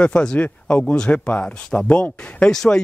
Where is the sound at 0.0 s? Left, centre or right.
Centre.